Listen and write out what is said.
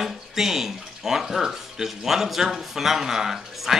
Thing on Earth, there's one observable phenomenon.